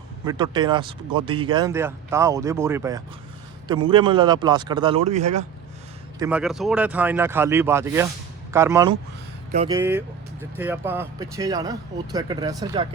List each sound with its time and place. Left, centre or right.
0.3 s speech: centre
6.1 s speech: centre